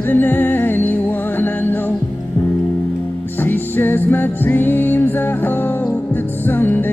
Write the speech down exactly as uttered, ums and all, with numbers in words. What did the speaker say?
Than anyone I know. She shares my dreams. I hope that someday.